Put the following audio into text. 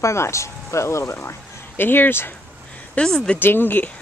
By much, but a little bit more. And this is the dinghy.